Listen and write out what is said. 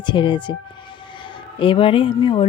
ছেড়েছে। এবারে আমি।